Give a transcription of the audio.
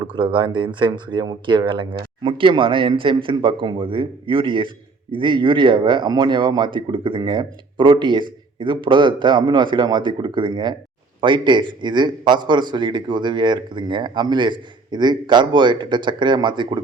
கொடுக்குறது தான் இந்த என்சைம்ஸுடைய முக்கிய வேலைங்க. முக்கியமான என்சைம்ஸ்ன்னு பார்க்கும்போது யூரியேஸ், இது யூரியாவை அம்மோனியாவாக மாற்றி கொடுக்குதுங்க. புரோட்டியேஸ், இது புரதத்தை அமினோ ஆசிடாக மாற்றி கொடுக்குதுங்க. பைட்டேஸ், இது பாஸ்பரஸ் வெளியீடுக்கு உதவியாக இருக்குதுங்க. அமிலேஸ், இது கார்போஹைட்ரேட்டை சர்க்கரையாக மாற்றி.